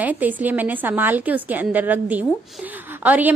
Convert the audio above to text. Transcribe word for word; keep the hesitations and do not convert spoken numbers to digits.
तो इसलिए मैंने संभाल के उसके अंदर रख दी हूँ। और ये।